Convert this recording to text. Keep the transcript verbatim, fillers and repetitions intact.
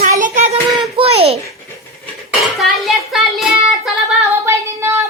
झाले का ग मम्मी पोहे? चालल्या चालल्या, चला भावा बहिणींनो.